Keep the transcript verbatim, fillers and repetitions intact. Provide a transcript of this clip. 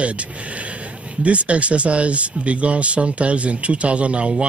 This exercise began sometimes in two thousand one.